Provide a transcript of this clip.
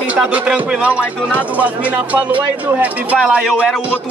Sentado tranquilão, aí do nada as mina falou aí do rap, vai lá, eu era o outro.